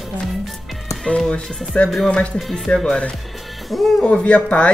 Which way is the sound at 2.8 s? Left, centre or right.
Centre.